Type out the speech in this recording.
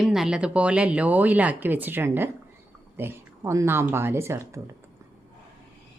നല്ലതുപോലെ ലോയിലാക്കി വെച്ചിട്ടുണ്ട്. ദേ ഒന്നാം പാല് ചേർത്ത് കൊടുക്കും.